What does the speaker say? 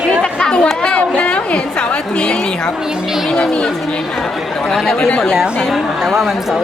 ตั๋วเต็มแล้วเห็นเสาร์อาทิตย์ มีครับ ยังมี ยังมีใช่ไหมคะ แต่วันอาทิตย์หมดแล้วค่ะ แต่ว่าวันเสาร์